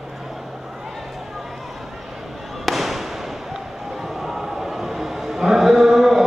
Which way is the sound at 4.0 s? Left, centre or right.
Centre.